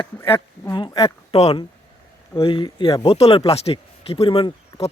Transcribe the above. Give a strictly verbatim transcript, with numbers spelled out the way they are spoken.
এক এক টন ওই ইয়া বোতলের প্লাস্টিক কি পরিমাণ কত?